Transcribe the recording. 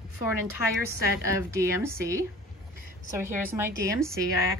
For an entire set of DMC. So here's my DMC. I